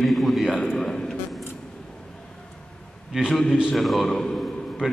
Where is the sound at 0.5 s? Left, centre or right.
Left.